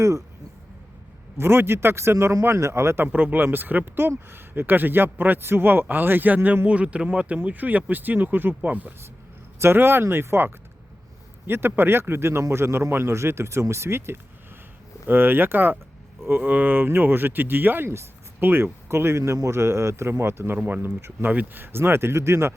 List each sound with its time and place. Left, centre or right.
1.4 s a man's voice: right
3.0 s a man's voice: right
9.6 s a man's voice: right
20.6 s speech: right
20.8 s a man's voice: right